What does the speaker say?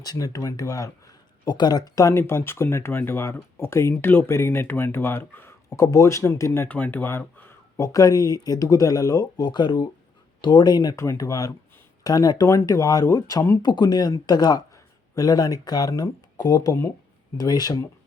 పంచినటువంటి వారు, ఒక రక్తాన్ని పంచుకున్నటువంటి వారు, ఒక ఇంటిలో పెరిగినటువంటి వారు, ఒక భోజనం తిన్నటువంటి వారు, ఒకరి ఎదుగుదలలో ఒకరు తోడైనటువంటి వారు. కానీ అటువంటి వారు చంపుకునేంతగా వెళ్ళడానికి కారణం కోపము, ద్వేషము.